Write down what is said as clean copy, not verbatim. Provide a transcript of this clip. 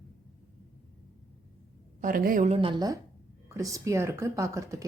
பாருங்கள், எவ்வளோ நல்லா கிறிஸ்பியாக இருக்குது பார்க்குறதுக்கு.